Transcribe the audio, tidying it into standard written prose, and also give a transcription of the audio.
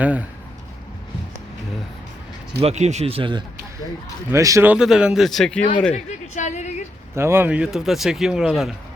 He. Ya. Bir bakayım şu içeride. Meşhur oldu da ben de çekeyim burayı. Çek çek içerilere gir. Tamam, YouTube'da çekeyim buraları.